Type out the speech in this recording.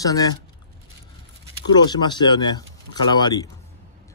したね。苦労しましたよね。空割り。